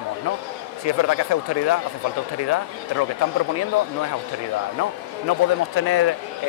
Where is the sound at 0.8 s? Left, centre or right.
Left.